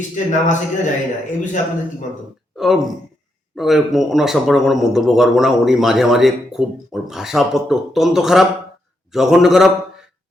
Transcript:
লিস্টের নাম আছে কিনা জানি না, এই বিষয়ে আপনাদের কি মন্তব্য? ওনার সম্পর্কে কোনো মন্তব্য করবো না। উনি মাঝে মাঝে খুব, ওর ভাষাপত্র অত্যন্ত খারাপ, জঘন্য খারাপ।